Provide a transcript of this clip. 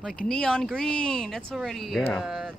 Like neon green. That's already.